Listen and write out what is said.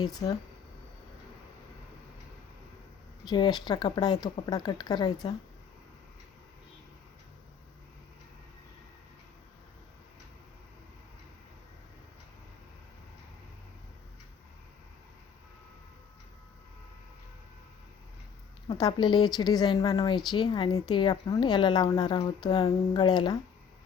घ्यायचं. जो एक्स्ट्रा कपडा आहे तो कपडा कट करायचा. आता आपल्याला याची डिझाईन बनवायची आणि ती आपण याला लावणार आहोत गळ्याला.